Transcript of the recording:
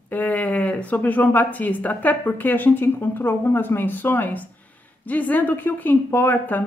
sobre João Batista, até porque a gente encontrou algumas menções dizendo que o que importa